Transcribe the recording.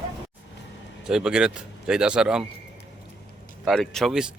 જય ભગીરથ, જય દાસારામ. તારીખ 26.